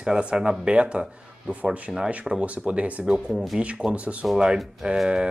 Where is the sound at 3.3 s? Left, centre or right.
Centre.